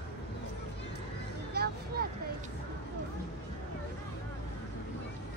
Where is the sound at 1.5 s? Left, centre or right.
Right.